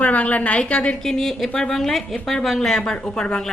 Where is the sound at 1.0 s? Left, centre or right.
Centre.